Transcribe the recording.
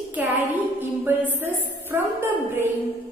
Carry impulses from the brain.